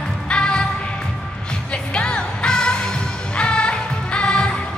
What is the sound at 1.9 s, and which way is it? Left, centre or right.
Music, centre.